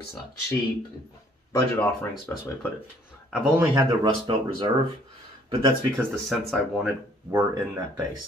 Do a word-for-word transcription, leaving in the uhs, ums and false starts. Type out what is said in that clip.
It's not cheap. Budget offerings, best way to put it. I've only had the Rustbelt Reserve, but that's because the scents I wanted were in that base.